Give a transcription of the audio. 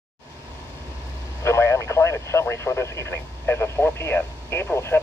The Miami climate summary for this evening, as of 4 p.m., April 7.